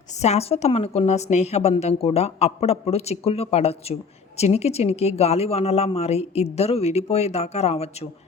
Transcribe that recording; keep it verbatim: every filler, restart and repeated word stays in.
శాశ్వతమనుకున్న స్నేహబంధం కూడా అప్పుడప్పుడు చిక్కుల్లో పడొచ్చు. చినికి చినికి గాలివానలా మారి ఇద్దరూ విడిపోయేదాకా రావచ్చు.